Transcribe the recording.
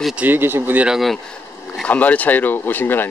혹시 뒤에 계신 분이랑은 간발의 차이로 오신 건 아니에요?